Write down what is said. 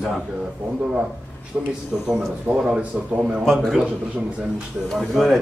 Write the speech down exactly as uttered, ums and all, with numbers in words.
Fondova. Što mislite o tome? Razgovara li se o tome? On Pa predlaže državno zemljište van grada.